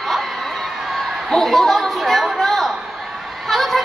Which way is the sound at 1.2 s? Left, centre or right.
Centre.